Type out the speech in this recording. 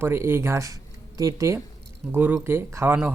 পরে এই ঘাস কেটে গরুকে খাওয়ানো।